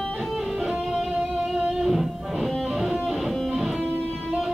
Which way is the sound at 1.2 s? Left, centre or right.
Centre.